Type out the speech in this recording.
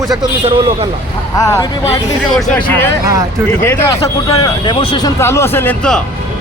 शकता तुम्ही सर्व लोकांना. दुसरी गोष्ट अशी आहे की हे जर असं कुठं डेमॉन्स्ट्रेशन चालू असेल यांचं.